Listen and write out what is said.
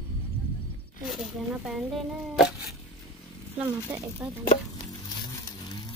Để cho nó bán đây nó mà tới có đó.